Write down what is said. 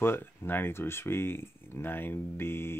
Foot, 93 speed, 90.